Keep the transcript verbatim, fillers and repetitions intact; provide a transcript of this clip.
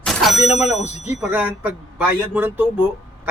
Sabi naman, oh sige, para pagbayad mo ng tubo,